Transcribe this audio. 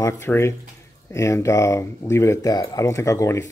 Mach3 and leave it at that. I don't think I'll go any